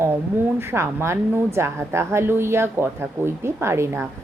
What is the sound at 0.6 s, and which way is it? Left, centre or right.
A woman's voice, right.